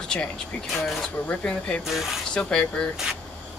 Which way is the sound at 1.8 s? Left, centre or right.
Centre.